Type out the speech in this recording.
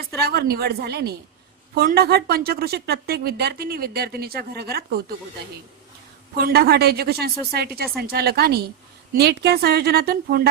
स्तरावर निवड झाल्याने फोंडाघाट पंचक्रोशीत प्रत्येक विद्यार्थिनी विद्यार्थिनीच्या घराघरात कौतुक होत आहे. फोंडाघाट एज्युकेशन सोसायटीच्या संचालकांनी नेटक्या संयोजनातून फोंडा.